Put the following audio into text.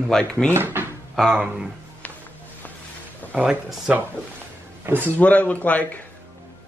Like me. I like this. So this is what I look like.